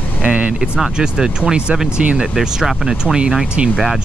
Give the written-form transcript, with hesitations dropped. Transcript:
And it's not just a 2017 that they're strapping a 2019 badge.